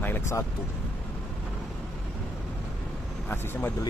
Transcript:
Hilux 1. Asisnya mah.